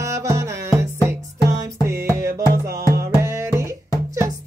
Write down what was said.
and 6 times tables already. Just